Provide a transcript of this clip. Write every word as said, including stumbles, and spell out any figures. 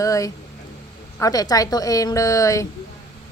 ย เอาแต่ใจตัวเองเลย